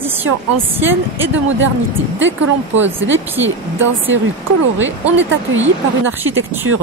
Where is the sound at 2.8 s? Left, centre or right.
Centre.